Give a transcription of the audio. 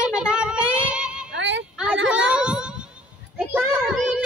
Madame. Ajos. Ikaw.